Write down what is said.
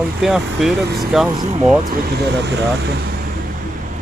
Tem a feira dos carros e motos aqui de Arapiraca.